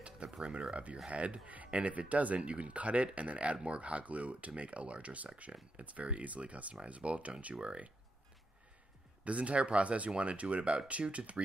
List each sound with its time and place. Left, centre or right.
0.4 s speech: right
5.4 s speech: right
6.0 s speech: right
9.2 s speech: right